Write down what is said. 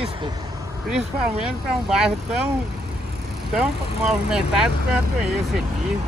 Principalmente para um bairro tão movimentado quanto esse aqui.